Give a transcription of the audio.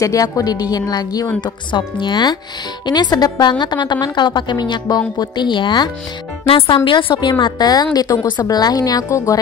Jadi aku didihin lagi untuk sopnya. Ini sedap banget teman-teman kalau pakai minyak bawang putih ya. Nah, sambil sopnya mateng, di tungku sebelah ini aku goreng.